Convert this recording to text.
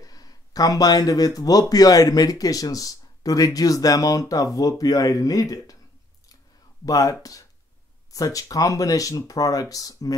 combined with opioid medications to reduce the amount of opioid needed. But such combination products may